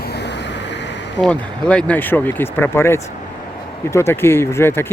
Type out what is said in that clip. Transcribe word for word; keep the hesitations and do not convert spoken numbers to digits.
Он ледь знайшов якийсь прапорець. І то такий вже такий.